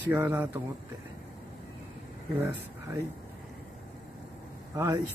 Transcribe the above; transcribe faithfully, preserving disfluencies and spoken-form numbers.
違うなと思っています。はい。あ、